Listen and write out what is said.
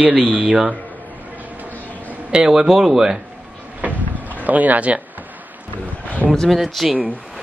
一个礼仪吗？哎，微波炉哎，东西拿进来。我们这边的景。